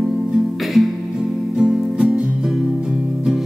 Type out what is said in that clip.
(no speech)